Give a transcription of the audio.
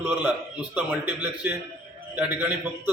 फ्लोअरला नुसता मल्टिप्लेक्सचे त्या ठिकाणी फक्त.